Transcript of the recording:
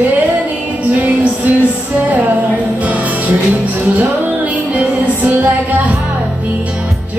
Many dreams to sell, dreams of loneliness like a heartbeat.